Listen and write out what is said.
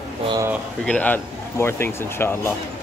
We're gonna add more things, inshallah.